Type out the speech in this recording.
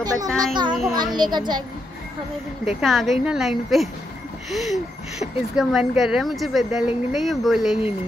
बताएंगे। लेकर जाएगी हमें भी। देखा, आ गई ना लाइन पे। इसका मन कर रहा है मुझे बदलेंगी ना, ये बोलेगी नहीं।